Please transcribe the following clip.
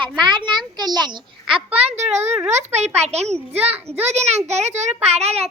मार नाम कल्याणी। आपण रोज परिपाठेम जो दिनांक करे ओर पाडा।